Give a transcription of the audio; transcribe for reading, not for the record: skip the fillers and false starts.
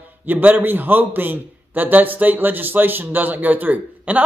You better be hoping that that state legislation doesn't go through. And I